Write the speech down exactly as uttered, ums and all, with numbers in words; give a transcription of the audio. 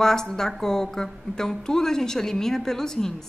Ácido da coca. Então, tudo a gente elimina pelos rins.